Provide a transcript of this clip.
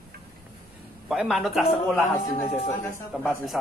Pokoknya manut cah sekolah asline sesuk iki, tempat wisata.